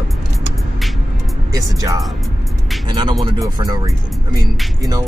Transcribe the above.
It's a job, and I don't want to do it for no reason. I mean, you know,